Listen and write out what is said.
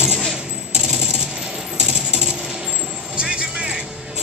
Change your mag.